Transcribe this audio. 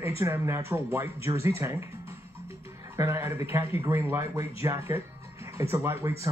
H&M natural white jersey tank. Then I added the khaki green lightweight jacket. It's a lightweight.